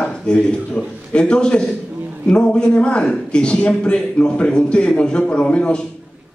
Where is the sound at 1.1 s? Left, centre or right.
Centre.